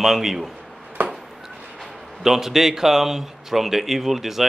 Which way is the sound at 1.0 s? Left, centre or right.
Right.